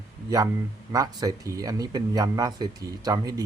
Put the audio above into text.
ยันนะเศรษฐี อันนี้เป็นยันนะเศรษฐีจำให้ดี